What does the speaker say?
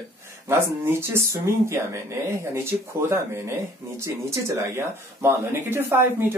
Ngas नीचे swimming किया मैंने या नीचे खोदा मैंने, नीचे नीचे चला गया, मान लो -5 मीटर।